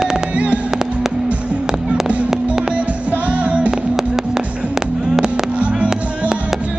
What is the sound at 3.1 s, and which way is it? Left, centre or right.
Music, right.